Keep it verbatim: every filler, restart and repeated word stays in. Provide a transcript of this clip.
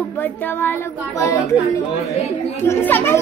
बट्टा वाला।